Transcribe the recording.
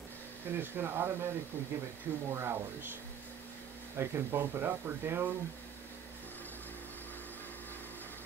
And it's going to automatically give it 2 more hours. I can bump it up or down.